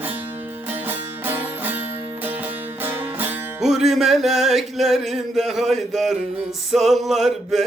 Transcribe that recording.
Huri meleklerinde Haydar sallar.